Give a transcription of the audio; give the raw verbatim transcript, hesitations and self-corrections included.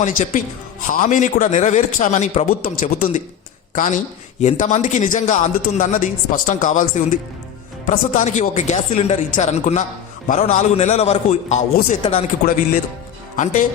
అని చెప్పి హామీని కూడా నెరవేర్చామని ప్రభుత్వం చెబుతుంది. కానీ ఎంతమందికి నిజంగా అందుతుందన్నది స్పష్టం కావాల్సి ఉంది. ప్రస్తుతానికి ఒక గ్యాస్ సిలిండర్ ఇచ్చారనుకున్నా మరో నాలుగు నెలల వరకు ఆ ఊసు ఎత్తడానికి కూడా వీల్లేదు. అంటే.